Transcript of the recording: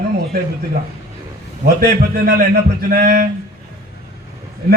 ஒத்தையை பெற்றுக்கிறான். ஒத்தையை பெற்றதுனால என்ன பிரச்சனை? என்ன?